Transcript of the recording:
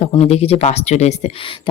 তখনই দেখি যে বাস চলে এসছে।